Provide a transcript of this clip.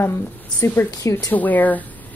Super cute to wear.